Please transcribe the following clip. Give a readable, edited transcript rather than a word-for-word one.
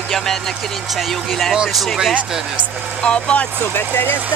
Mert neki nincsen jogi lehetősége. Barczó be is terjesztette. A Barczó beterjesztette.